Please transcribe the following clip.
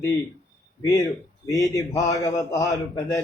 వీరు వీధి భాగవతాలు.